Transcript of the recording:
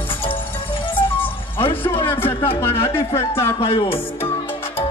I will show them say Top Man a different type of youth.